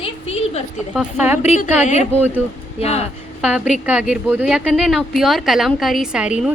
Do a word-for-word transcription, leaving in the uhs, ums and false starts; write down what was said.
Feel ಬರ್ತಿದೆ. Fabric ಆಗಿರ್ಬೋದು, ಯಾ, fabric ಆಗಿರ್ಬೋದು. ಯಾಕಂದರೆ ನಾವು ಪ್ಯೂರ್ ಕಲಾಂಕಾರಿ ಸ್ಯಾರಿನೂ.